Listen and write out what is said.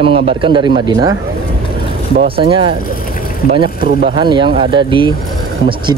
Mengabarkan dari Madinah bahwasanya banyak perubahan yang ada di Masjid.